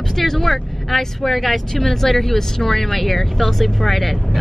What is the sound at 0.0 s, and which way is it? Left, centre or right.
Speech, centre.